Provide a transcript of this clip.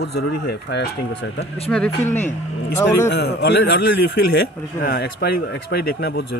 बहुत ज़रूरी है फायर एक्सटिंग्विशर का। इसमें रिफिल नहीं है? इसमें ऑलरेडी रिफिल है। एक्सपायरी देखना बहुत ज़रूरी।